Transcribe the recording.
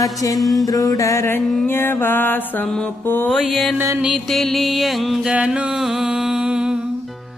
చంద్రుడరణ్యవాసము పోయెనని తెలియంగను.